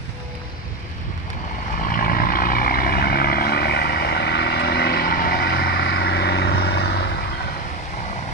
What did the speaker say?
(no speech)